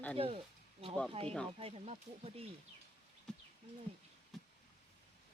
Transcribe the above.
อัน เจอเหงา ป้อมพี่น้อง ไผ่เหงาไผ่เพิ่นมาพุพอดี มันเลย